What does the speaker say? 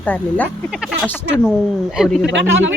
ಇರಲಿಲ್ಲ, ಅಷ್ಟು ನೋವು ಅವರಿಗೆ ಬಂದಿತ್ತು.